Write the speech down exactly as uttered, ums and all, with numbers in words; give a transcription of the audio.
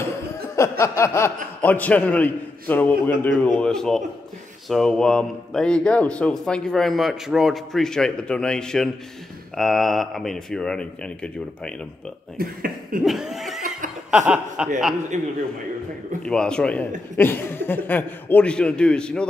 I generally don't know what we're gonna do with all this lot. So um, there you go. So thank you very much, Rog. Appreciate the donation. Uh, I mean, if you were any, any good, you would have painted them. But there you go. Yeah, it was, it was a real mate. You would have painted them. Well, that's right, yeah. All he's gonna do is, you know,